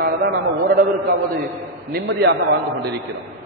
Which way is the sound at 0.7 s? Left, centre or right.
Right.